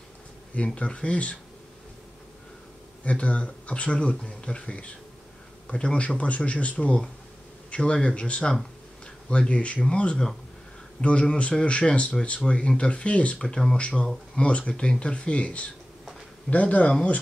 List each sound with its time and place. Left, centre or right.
0.7 s speech: left
3.0 s speech: left
13.4 s speech: centre
13.7 s speech: left